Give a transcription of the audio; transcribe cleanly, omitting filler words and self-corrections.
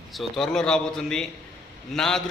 So త్వరలో రాబోతుంది. నా.